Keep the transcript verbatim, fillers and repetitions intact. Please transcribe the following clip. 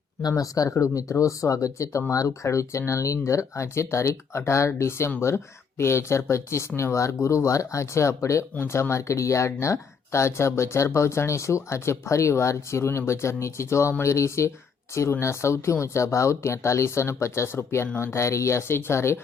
નમસ્કાર ખેડૂત મિત્રો, સ્વાગત છે તમારું ખેડૂત ચેનલની અંદર. આજે તારીખ અઢાર ડિસેમ્બર બે હજાર પચીસને વાર ગુરુવાર. આજે આપણે ઊંઝા માર્કેટ યાર્ડના તાજા બજાર ભાવ જાણીશું. આજે ફરીવાર જીરુની બજાર નીચે જોવા મળી રહી છે. જીરુના સૌથી ઊંચા ભાવ તેતાલીસો ને પચાસ રૂપિયા નોંધાઈ રહ્યા છે, જ્યારે